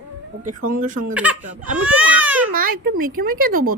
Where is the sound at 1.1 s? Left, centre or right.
Centre.